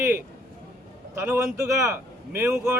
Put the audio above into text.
తన వంతుగా మేము కూడా.